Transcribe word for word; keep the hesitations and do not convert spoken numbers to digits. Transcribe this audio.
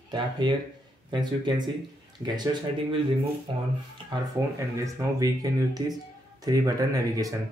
Tap here. Friends, you can see gesture setting will remove on our phone, and guys, now we can use this three button navigation.